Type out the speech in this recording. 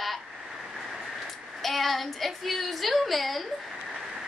And if you zoom in,